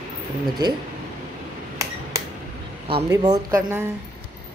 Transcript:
फिर मुझे काम भी बहुत करना है।